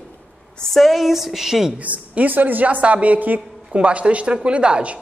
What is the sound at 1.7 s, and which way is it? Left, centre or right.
Speech, right.